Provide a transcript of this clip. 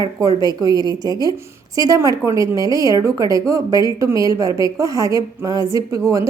ಮಾಡ್ಕೊಳ್ಬೇಕು. ಈ ರೀತಿಯಾಗಿ ಸೀದಾ ಮಾಡ್ಕೊಂಡಿದ್ಮೇಲೆ ಎರಡೂ ಕಡೆಗೂ ಬೆಲ್ಟು ಮೇಲೆ ಬರಬೇಕು, ಹಾಗೆ ಜಿಪ್ಪಿಗೂ ಒಂದು.